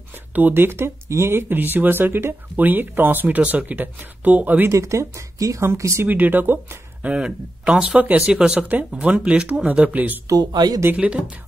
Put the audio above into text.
तो देखते हैं, ये एक रिसीवर सर्किट है और ये एक ट्रांसमीटर सर्किट है। तो अभी देखते हैं कि हम किसी भी डेटा को ट्रांसफर कैसे कर सकते हैं one place to another place. तो आइए देख लेते हैं।